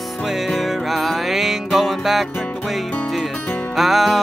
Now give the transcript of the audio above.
Swear I ain't going back like the way you did. I